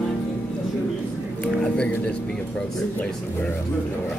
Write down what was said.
I figured this would be appropriate place to wear a fedora.